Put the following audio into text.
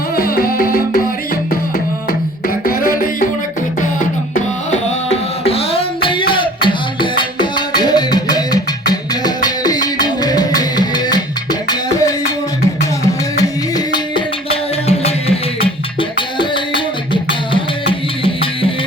மாரியம்மா, தங்கரளி உனக்கு தானம்மா. ஆந்தையா. தங்கரளி உனக்கு தானடி. தங்கரளி உனக்கு தானடி.